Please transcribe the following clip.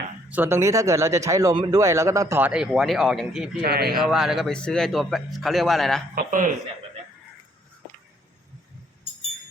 ส่วนตรงนี้ถ้าเกิดเราจะใช้ลมด้วยเราก็ต้องถอดไอ้หัวนี้ออกอย่างที่พี่เขาว่าแล้วก็ไปซื้อไอ้ตัวเขาเรียกว่าอะไรนะ Copper เนี่ยแบบเนี้ย